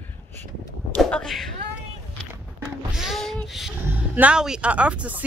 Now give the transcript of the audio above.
Okay. Now we are off to see.